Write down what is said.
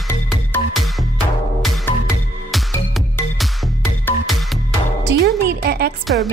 Do you need an expert